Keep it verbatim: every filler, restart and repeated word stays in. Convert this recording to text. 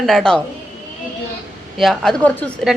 കേട്ടോ. യാ, അത് കുറച്ച്.